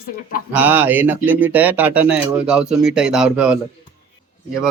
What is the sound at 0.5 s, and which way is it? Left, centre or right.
Speech, centre.